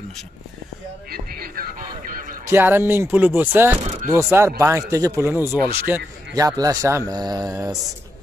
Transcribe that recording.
2,5 ming puli bo'lsa, do'stlar, bankdagi pulini uzib olishga gaplashamiz.